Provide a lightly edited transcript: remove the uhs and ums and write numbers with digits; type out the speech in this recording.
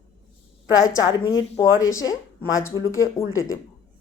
প্রায় 4 মিনিট পর এসে মাছগুলোকে উল্টে দেব।